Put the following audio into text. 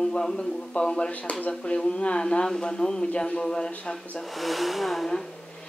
Ngo papa ngo arashaka kuza kureba umwana, ngo abantu bo mu muryango barashaka kuza kureba umwana.